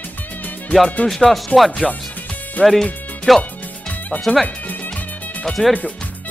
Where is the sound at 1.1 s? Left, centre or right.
Centre.